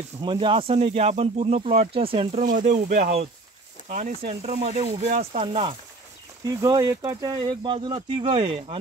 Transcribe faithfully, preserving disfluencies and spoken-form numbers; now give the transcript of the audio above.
म्हणजे असं नाही की आपण पूर्ण प्लॉटच्या सेंटरमध्ये उभे आहोत आणि सेंटरमध्ये उभे असताना तिघं एकाच्या एक बाजूला तिघं आहे. आणि.